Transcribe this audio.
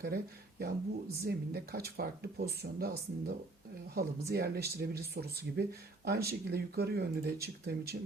Kare. Yani bu zeminde kaç farklı pozisyonda aslında halımızı yerleştirebiliriz sorusu gibi. Aynı şekilde yukarı yönlü de çıktığım için.